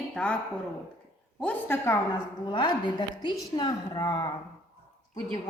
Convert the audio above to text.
Та коротке. Ось така у нас була дидактична гра. Сподіваюся,